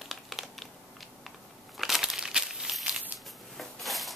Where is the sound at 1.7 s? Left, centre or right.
Centre.